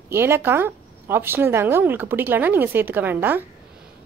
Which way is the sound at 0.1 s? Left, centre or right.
Centre.